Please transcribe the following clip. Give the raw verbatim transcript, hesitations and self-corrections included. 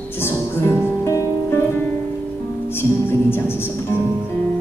这首歌，先不跟你讲是什么歌。